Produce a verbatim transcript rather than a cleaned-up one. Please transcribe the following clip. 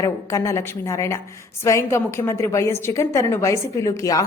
కన్నా లక్ష్మీనారాయణ. స్వయంగా ముఖ్యమంత్రి వైఎస్ జగన్ తనను వైసీపీలోకి.